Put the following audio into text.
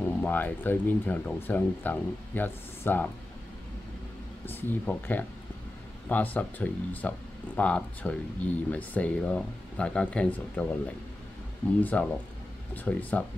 埋對面長度相等，13。C for cat，80除20，8除2咪4咯，大家 cancel 咗個0。56除12。